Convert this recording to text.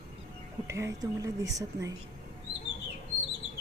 कुठे आहे तो मला दिसत नाही.